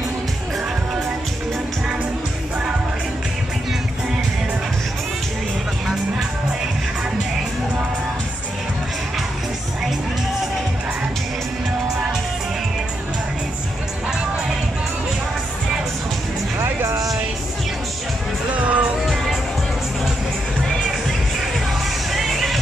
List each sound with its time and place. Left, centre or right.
16.6 s music: right
18.5 s music: right
22.1 s music: centre